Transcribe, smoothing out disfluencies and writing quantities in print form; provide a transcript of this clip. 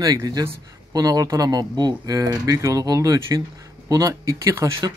Ne ekleyeceğiz? Buna ortalama bu 1 kiloluk olduğu için buna 2 kaşık.